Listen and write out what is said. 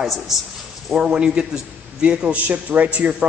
Or when you get the vehicle shipped right to your front